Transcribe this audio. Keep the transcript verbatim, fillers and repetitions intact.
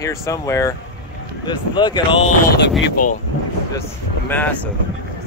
Here somewhere. Just look at all the people. Just massive.